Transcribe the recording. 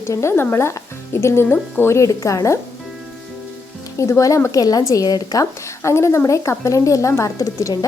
നമ്മൾ ഇതിൽ നിന്നും കോരിയെടുക്കുകയാണ്. ഇതുപോലെ നമുക്ക് എല്ലാം ചെയ്തെടുക്കാം. അങ്ങനെ നമ്മുടെ കപ്പലണ്ടി എല്ലാം വറുത്തെടുത്തിട്ടുണ്ട്.